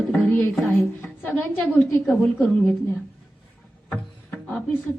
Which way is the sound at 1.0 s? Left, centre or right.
Left.